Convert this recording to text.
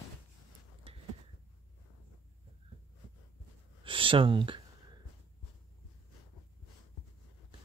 Shang.